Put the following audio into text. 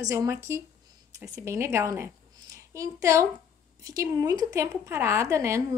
Fazer uma aqui. Vai ser bem legal, né? Então, fiquei muito tempo parada, né,